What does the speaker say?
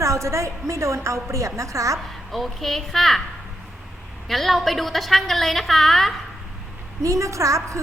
เราจะได้ไม่โดนเอาเปรียบนะครับ โอเคค่ะ งั้นเราไปดูตาชั่งกันเลยนะคะ นี่นะครับคือ